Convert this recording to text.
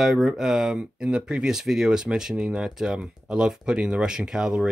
In the previous video, I was mentioning that I love putting the Russian cavalry.